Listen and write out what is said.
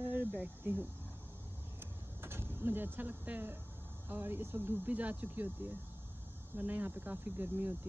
बैठती हूँ, मुझे अच्छा लगता है। और इस वक्त धूप भी जा चुकी होती है, वरना यहाँ पे काफ़ी गर्मी होती है।